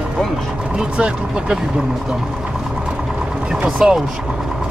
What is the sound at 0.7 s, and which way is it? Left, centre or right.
Speech, centre.